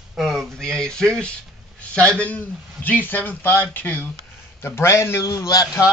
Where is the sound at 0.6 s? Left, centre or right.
Centre; by 4.0 s left.